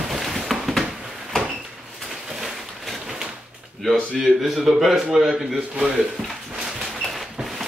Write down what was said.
Y'all see it? This is the best way I can display it.